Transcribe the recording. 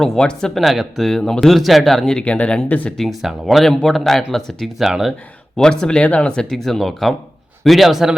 വാട്സപ്പിനകത്ത് നമ്മൾ തീർച്ചയായിട്ടും അറിഞ്ഞിരിക്കേണ്ട രണ്ട് സെറ്റിങ്സ് ആണ്, വളരെ ഇമ്പോർട്ടന്റ് ആയിട്ടുള്ള സെറ്റിങ്സ് ആണ്. വാട്സപ്പിൽ ഏതാണ് സെറ്റിങ്സ് എന്ന് നോക്കാം. വീഡിയോ അവസാനം.